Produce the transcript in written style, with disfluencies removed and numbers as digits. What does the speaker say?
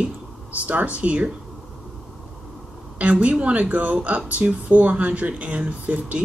Starts here, and we want to go up to 450.